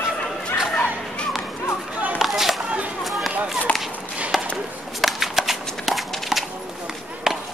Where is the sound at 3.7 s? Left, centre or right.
Left.